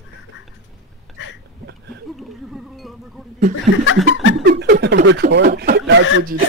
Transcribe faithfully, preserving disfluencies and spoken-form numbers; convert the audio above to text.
Record. That's what you